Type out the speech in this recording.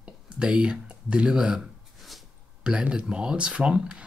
they deliver blended malts from.